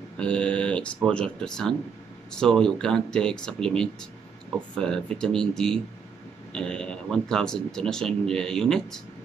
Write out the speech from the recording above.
Exposure to sun, so you can take supplement of vitamin D, 1000 international unit.